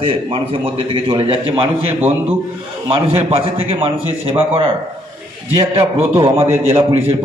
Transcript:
মানুষের মধ্যে থেকে চলে যাচ্ছে। মানুষের বন্ধু, মানুষের পাশে থেকে মানুষের সেবা করার যে একটা ব্রত আমাদের জেলা পুলিশের।